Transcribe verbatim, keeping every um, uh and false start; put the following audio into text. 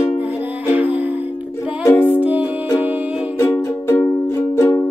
that I had the best day.